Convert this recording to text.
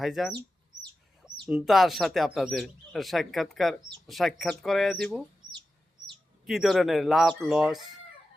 ভাইজান, তার সাথে আপনাদের সাক্ষাৎ করাইয়া দিব, কি ধরনের লাভ লস।